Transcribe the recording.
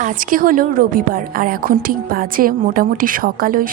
আজকে হলো রবিবার, আর এখন ঠিক বাজে মোটামুটি সকাল ওই।